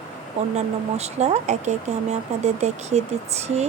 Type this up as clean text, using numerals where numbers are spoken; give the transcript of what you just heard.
অন্যান্য মশলা একে একে আমি আপনাদের দেখিয়ে দিচ্ছি।